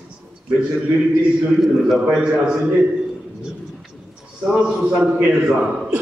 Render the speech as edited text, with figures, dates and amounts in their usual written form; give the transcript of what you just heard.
Mais cette vérité historique ne nous a pas été enseignée. 175 ans.